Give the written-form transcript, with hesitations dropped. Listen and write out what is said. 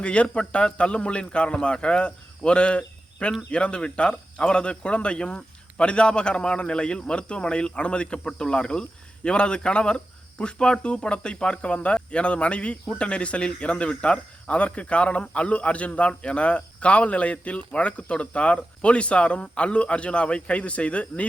அங்கு ஏற்பட்ட தள்ளுமுள்ளின் காரணமாக ஒரு பெண் இறந்துவிட்டார். அவரது குழந்தையும் பரிதாபகரமான நிலையில் மருத்துவமனையில் அனுமதிக்கப்பட்டுள்ளார்கள். இவரது கணவர் புஷ்பா 2 படத்தை பார்க்க வந்த எனது மனைவி கூட்ட நெரிசலில் இறந்துவிட்டார், அதற்கு காரணம் அல்லு அர்ஜுன் தான் என காவல் நிலையத்தில் வழக்கு தொடுத்தார். போலீசாரும் அல்லு அர்ஜுனாவை கைது செய்து.